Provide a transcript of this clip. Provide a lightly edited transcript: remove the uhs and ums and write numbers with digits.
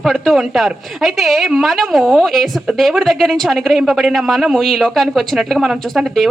పడుతూ ఉంటారు. అయితే మనము దేవుడి దగ్గర నుంచి అనుగ్రహింపబడిన మనము ఈ లోకానికి వచ్చినట్లుగా మనం చూస్తుంటే దేవుడు.